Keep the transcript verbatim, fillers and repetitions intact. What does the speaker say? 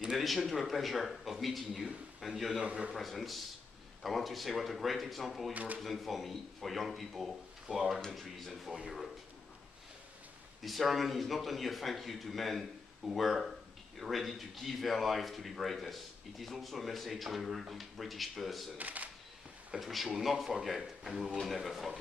In addition to the pleasure of meeting you and the honor of your presence, I want to say what a great example you represent for me, for young people, for our countries and for Europe. This ceremony is not only a thank you to men who were ready to give their life to liberate us, it is also a message to every British person that we shall not forget and we will never forget.